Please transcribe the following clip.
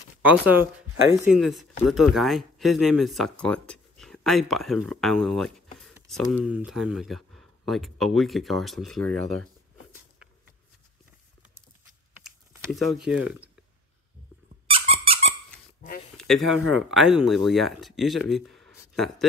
Also, have you seen this little guy? His name is Sucklet. I bought him from Island like some time ago. Like a week ago or something or the other. He's so cute. If you haven't heard of Island Label yet, you should be that.